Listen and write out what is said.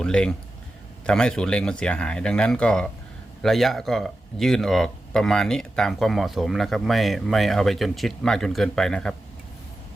นย์เล็ง ทำให้ศูนย์เล็งมันเสียหาย ดังนั้นก็ ระยะก็ยื่นออกประมาณนี้ตามความเหมาะสมนะครับ ไม่เอาไปจนชิดมากจนเกินไปนะครับ